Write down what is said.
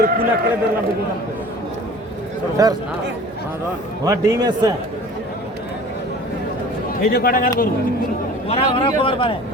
কোন এক কিলো 1.5 লাখ টাকা দাম। স্যার। আমার ডিম আছে। এইটা কয় টাকার গরু? ওরা কবার পারে।